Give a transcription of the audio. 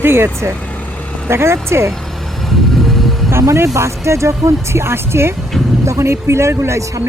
ঠিক আছে, দেখা যাচ্ছে। তার মানে বাসটা যখন আসছে তখন এই পিলারগুলো সামনে।